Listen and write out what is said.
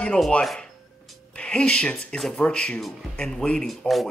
You know what? Patience is a virtue and waiting always.